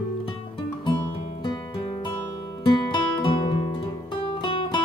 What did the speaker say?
(no speech)